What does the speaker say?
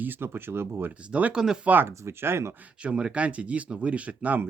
Дійсно почали обговорюватися. Далеко не факт, звичайно, що американці дійсно вирішать нам.